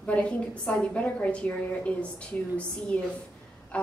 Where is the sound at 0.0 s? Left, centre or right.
Centre.